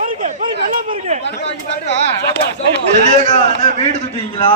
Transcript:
பெரிய வீடு தூக்கிங்களா?